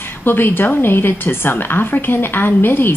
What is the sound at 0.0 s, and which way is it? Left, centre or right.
A woman's voice, left.